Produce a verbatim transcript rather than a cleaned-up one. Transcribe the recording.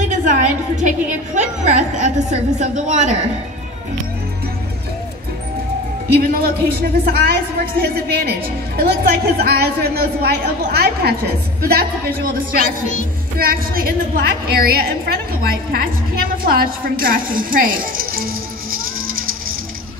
Designed for taking a quick breath at the surface of the water. Even the location of his eyes works to his advantage. It looks like his eyes are in those white oval eye patches, but that's a visual distraction. They're actually in the black area in front of the white patch, camouflaged from thrashing prey.